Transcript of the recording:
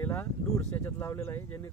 लूर्स याच्यात लावलेला आहे, जेणे.